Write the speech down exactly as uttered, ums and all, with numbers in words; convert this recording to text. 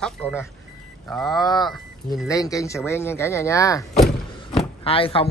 Thất rồi nè. Đó, nhìn lên kênh sờ ben nha cả nhà nha. hai không.